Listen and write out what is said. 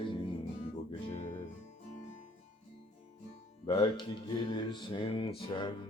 Bu gece. Belki gelirsin sen.